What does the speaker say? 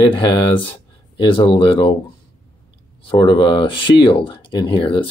It has is a little sort of a shield in here that